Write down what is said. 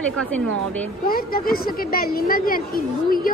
Le cose nuove. Guarda questo che bello, immagina il buio.